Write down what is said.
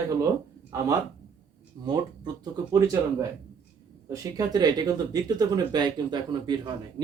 হলো আমার মোট প্রত্যক্ষ পরিচালন ব্যয়। তো শিক্ষার্থীরা, এটা কিন্তু বিক্রিত পণ্যের ব্যয় কিন্তু এখনো বের হয় নাই।